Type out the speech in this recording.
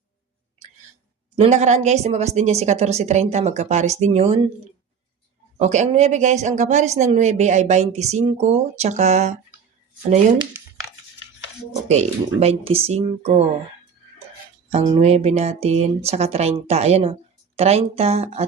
Nung nakaraan guys, lumabas din yan si 14-30, magkapares din yun. Okay, ang 9 guys, ang kapares ng 9 ay 25, tsaka, ano yun? Okay, 25. Ang 9 natin, tsaka 30. Ayan o, 30 at